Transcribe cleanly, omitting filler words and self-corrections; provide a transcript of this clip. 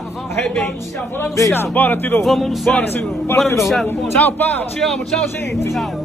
Arrebente. Vou lá anunciar. Beijo. Bora, Tirou. Vamos anunciar. Bora, Ciro. Bora, Tirou. Tchau, pá. Te amo. Tchau, gente. Tchau.